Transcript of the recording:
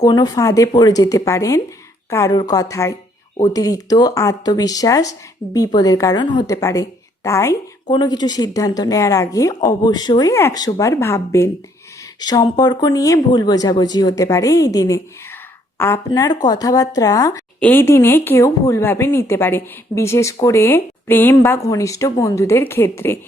কোনো ফাঁদে পড়ে যেতে পারেন কারোর কথায়। অতিরিক্ত আত্মবিশ্বাস বিপদের কারণ হতে পারে, তাই কোনো কিছু সিদ্ধান্ত নেওয়ার আগে অবশ্যই 100 বার ভাববেন। সম্পর্ক নিয়ে ভুল বোঝাবুঝি হতে পারে এই দিনে। আপনার কথাবার্তা এই দিনে কেউ ভুলভাবে নিতে পারে, বিশেষ করে প্রেম বা ঘনিষ্ঠ বন্ধুদের ক্ষেত্রে।